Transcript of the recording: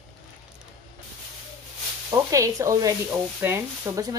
Okay, it's already open. So, basta.